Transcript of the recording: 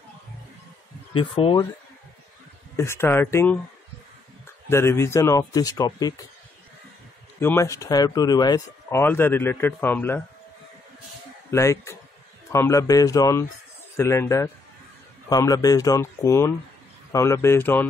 Before starting the revision of this topic, you must have to revise all the related formula, like formula based on cylinder, formula based on cone, formula based on